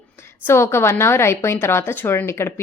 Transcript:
So ఒక 1 hour అయిపోయిన తర్వాత చూడండి ఇక్కడ.